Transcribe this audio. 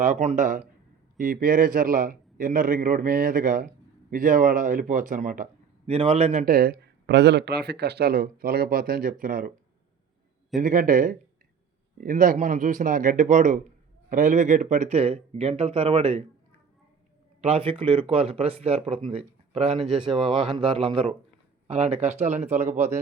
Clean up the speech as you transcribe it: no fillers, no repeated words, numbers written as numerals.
రాకుండా ఈ Perecherla inner ring road మీదుగా విజయవాడ వెళ్ళిపోవచ్చు అనమాట. దీనివల్ల ఏంటంటే ప్రజల ట్రాఫిక్ కష్టాలు తొలగిపోతాయని చెప్తున్నారు. ఎందుకంటే ఇందాక మనం చూసిన గడ్డిపాడు రైల్వే గేట్ పడితే గంటల తరబడి ట్రాఫిక్లు ఇరుక్కోవాల్సిన పరిస్థితి ఏర్పడుతుంది ప్రయాణం చేసే వాహనదారులందరూ. అలాంటి కష్టాలన్నీ తొలగిపోతాయని.